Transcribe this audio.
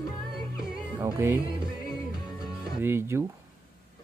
Okay. Video.